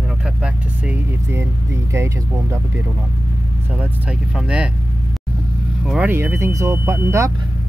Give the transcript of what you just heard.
And I'll cut back to see if the gauge has warmed up a bit or not. So let's take it from there. Alrighty, everything's all buttoned up.